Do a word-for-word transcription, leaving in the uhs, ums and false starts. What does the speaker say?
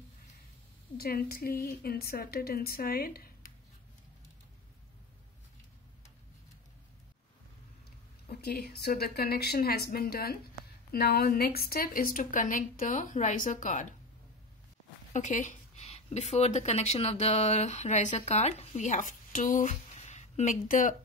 Gently insert it inside. Okay, so the connection has been done. Now next step is to connect the riser card. Okay, before the connection of the riser card, we have to make the